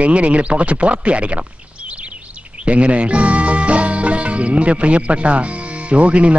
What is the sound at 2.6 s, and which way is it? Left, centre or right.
A man's voice, right.